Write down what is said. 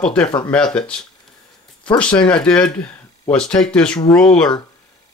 Couple different methods. First thing I did was take this ruler.